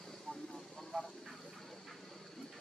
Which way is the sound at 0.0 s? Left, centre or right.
Centre.